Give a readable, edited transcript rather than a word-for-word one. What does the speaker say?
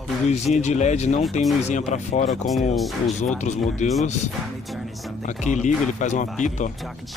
Luzinha de LED, não tem luzinha para fora como os outros modelos. Aqui liga, ele faz um apito, ó.